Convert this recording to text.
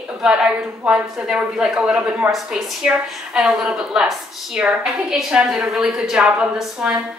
But I would want that there would be like a little bit more space here and a little bit less here. I think H&M did a really good job on this one.